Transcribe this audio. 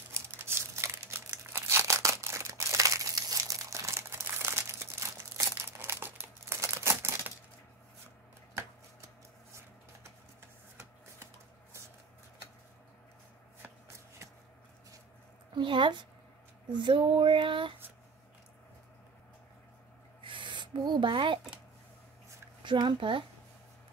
We have Zora, Woobat, Drampa.